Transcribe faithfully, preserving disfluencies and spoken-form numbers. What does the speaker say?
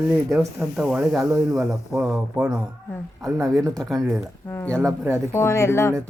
ಅಲ್ಲಿ ದೇವಸ್ಥಾನದ ಒಳಗೆ ಅಲೋ ಇಲ್ವಲ್ಲ ಫೋನು, ಅಲ್ಲಿ ನಾವೇನು ತಗೊಂಡ್ಲಿಲ್ಲ. ಎಲ್ಲ ಬರೀ ಅದಕ್ಕೆ. ಫೋನ್ ಎಲ್ಲ. ಗಿಡಗಳನ್ನೇ.